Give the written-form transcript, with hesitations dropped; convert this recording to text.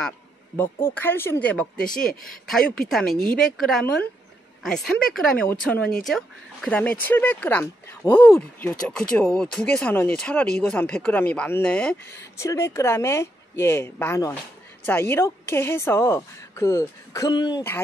먹고 칼슘제 먹듯이 다육 비타민 200g은 아니 300g에 5,000원이죠. 그 다음에 700g. 오우, 그죠. 두 개 사느니 차라리 이거 사면 100g이 많네. 700g에 예, 10,000원. 자, 이렇게 해서 그 금.